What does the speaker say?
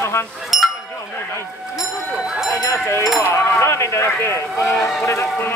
の半はもうないんだよ。じゃなくて、要はラーメンじゃなくて、これだ、この。